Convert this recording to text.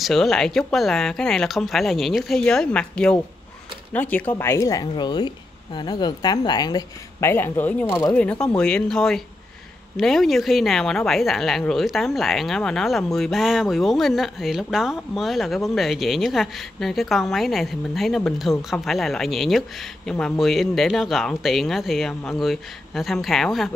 Sửa lại chút là cái này là không phải là nhẹ nhất thế giới, mặc dù nó chỉ có 7 lạng rưỡi, nó gần 8 lạng đi, 7 lạng rưỡi, nhưng mà bởi vì nó có 10 inch thôi. Nếu như khi nào mà nó 7 lạng rưỡi, 8 lạng á, mà nó là 13, 14 inch á, thì lúc đó mới là cái vấn đề nhẹ nhất ha. Nên cái con máy này thì mình thấy nó bình thường, không phải là loại nhẹ nhất, nhưng mà 10 inch để nó gọn tiện á, thì mọi người tham khảo ha.